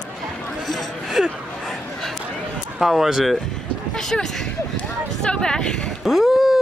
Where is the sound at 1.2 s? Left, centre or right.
Centre.